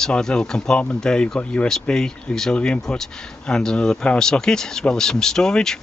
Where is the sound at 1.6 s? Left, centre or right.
Centre.